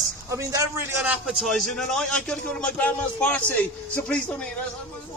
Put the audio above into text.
I mean, they're really unappetizing, and I got to go to my grandma's party, so please don't eat those.